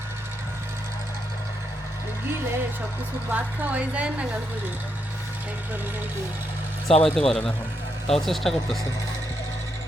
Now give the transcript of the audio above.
গিলে সবকিছু ভাত খাওয়াই যায় না গাল করে একদম। চাবাইতে পারেন এখন, তাও চেষ্টা করতেছে।